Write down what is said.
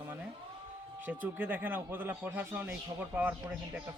মানে সে চোখে দেখে না। উপজেলা প্রশাসন এই খবর পাওয়ার পরে কিন্তু একটা